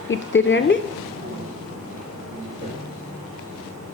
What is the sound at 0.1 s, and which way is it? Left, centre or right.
Speech, left.